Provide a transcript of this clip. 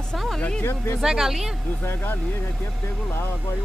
Ali, do Zé Galinha? Do Zé Galinha, já tinha pego lá. Agora.